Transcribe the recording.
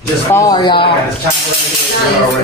Far, y'all.